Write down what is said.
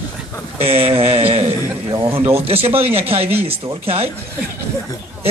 Ja, 180. Jag ska bara ringa Kaj Wiestål. Kaj?